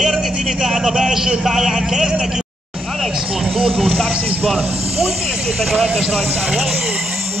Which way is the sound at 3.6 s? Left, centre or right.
Centre.